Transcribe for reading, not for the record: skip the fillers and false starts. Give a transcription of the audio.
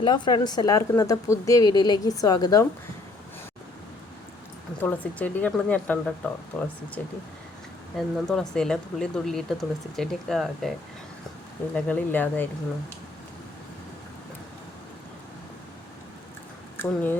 Hello friends, എല്ലാവർക്കും ഇന്നത്തെ പുതിയ വീഡിയോയിലേക്ക് സ്വാഗതം. തുളസിച്ചെടി കണ്ട് ഞെട്ടണ്ട കേട്ടോ. തുളസിച്ചെടി എന്നും തുളസിയില തുള്ളി തുള്ളിയിട്ട് തുളസിച്ചെടിയൊക്കെ ആകെ ഇലകളില്ലാതായിരിക്കണം. കുഞ്ഞ്.